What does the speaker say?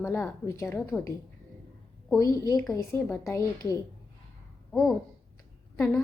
मला विचारत होती, "कोई ये कैसे बताए के वो तन्हा.